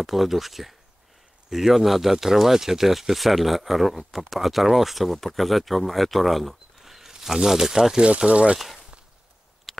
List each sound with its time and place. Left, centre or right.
0.0 s speech: centre
8.3 s speech: right
8.5 s a sound: centre